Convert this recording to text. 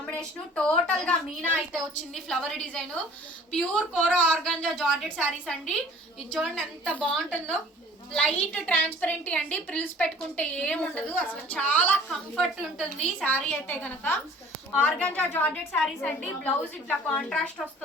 Combination total గా మీనా అయితే వచ్చింది, flower design. Pure కోరా ఆర్గాంజా జార్జెట్ శారీస్ అండి. ఇది చూడండి ఎంత బాగుంటుందో. లైట్ ట్రాన్స్పరెంట్ అండి. ప్రిల్స్ పెట్టుకుంటే ఏముండదు అసలు, చాలా కంఫర్ట్ ఉంటుంది శారీ అయితే గనక. ఆర్గాంజా జార్జెట్ శారీస్ అండి. బ్లౌజ్ ఇట్లా కాంట్రాస్ట్ వస్తుంది.